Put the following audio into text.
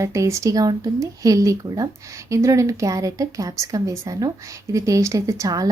టేస్టీగా ఉంటుంది, హెల్దీ కూడా. ఇందులో నేను క్యారెట్, క్యాప్సికమ్ వేసాను. ఇది టేస్ట్ అయితే చాలా.